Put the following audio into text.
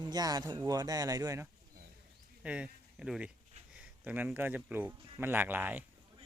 หญ้าทั้งวัวได้อะไรด้วยเนาะ เออดูดิ ตรงนั้นก็จะปลูกมันหลากหลาย